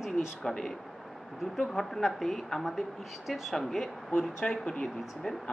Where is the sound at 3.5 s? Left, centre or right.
Centre.